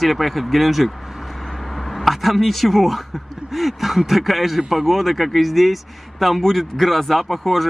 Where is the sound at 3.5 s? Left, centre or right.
Centre.